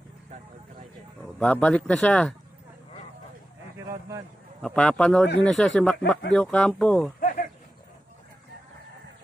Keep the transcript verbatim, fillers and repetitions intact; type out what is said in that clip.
O, babalik na siya. Mapapanood niyo na siya si Macmac de Ocampo.